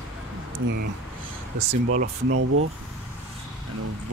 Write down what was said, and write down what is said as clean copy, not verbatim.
The symbol of Novo and.